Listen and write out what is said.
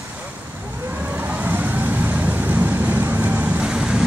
(no speech)